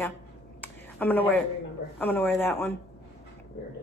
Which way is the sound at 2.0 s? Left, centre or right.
Centre.